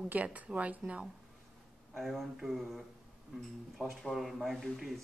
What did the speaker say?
Get right now? I want to, first of all, my duty is.